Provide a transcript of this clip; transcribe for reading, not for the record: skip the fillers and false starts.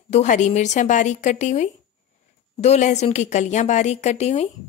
2 हरी मिर्च हैं बारीक कटी हुई, 2 लहसुन की कलियां बारीक कटी हुई।